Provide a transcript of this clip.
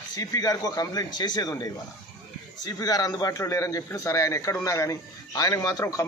CP గారికి ఒక complaint చేసేది ఉండే. ఇవాళ సిపి గారు అందుబాటులో లేరని చెప్పిన సరే, ఆయన ఎక్కడున్నా కానీ ఆయనకు మాత్రం.